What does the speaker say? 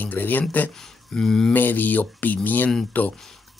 Ingredientes: medio pimiento.